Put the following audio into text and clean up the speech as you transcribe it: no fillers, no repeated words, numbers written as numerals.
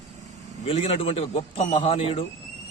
వెలిగినటువంటి ఒక గొప్ప మహానీయుడు.